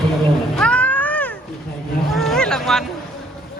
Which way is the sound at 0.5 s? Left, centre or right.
Centre.